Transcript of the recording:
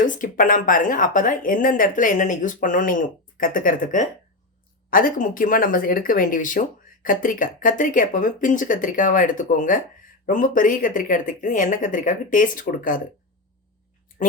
Skip பண்ணாமல் பாருங்கள். அப்போ தான் எந்தெந்த இடத்துல என்னென்ன யூஸ் பண்ணணும்னு நீங்கள் கற்றுக்கிறதுக்கு. அதுக்கு முக்கியமாக நம்ம எடுக்க வேண்டிய விஷயம் கத்திரிக்காய். கத்திரிக்காய் எப்போவுமே பிஞ்சு கத்திரிக்காவாக எடுத்துக்கோங்க. ரொம்ப பெரிய கத்திரிக்காய் எடுத்துக்கிட்டிங்கன்னா எண்ணெய் கத்திரிக்காய்க்கு டேஸ்ட் கொடுக்காது.